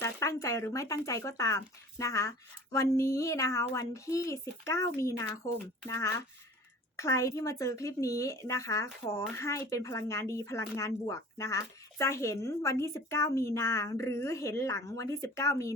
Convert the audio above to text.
จะตั้งใจหรือไม่ตั้งใจก็ตามนะคะ วันนี้นะคะวันที่ 19 มีนาคมนะคะ ใครที่มาเจอคลิปนี้นะคะ ขอให้เป็นพลังงานดีพลังงานบวกนะคะ จะเห็นวันที่ 19 มีนาหรือเห็นหลังวันที่ 19 มี